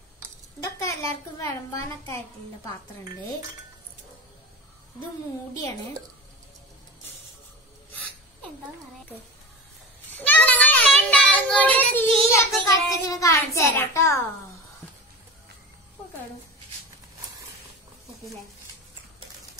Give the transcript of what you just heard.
ഇതൊക്കെ എല്ലാവർക്കും വിളമ്പാനൊക്കെ ആയിട്ടുള്ള പാത്രമുണ്ട്. ഇത് മൂടിയാണ്. എന്താ പറയാ, ഞങ്ങൾ രണ്ടാളും കൂടി തീയൊക്കെ കത്തിങ്ങനെ കാണിച്ചു തരാം കേട്ടോ.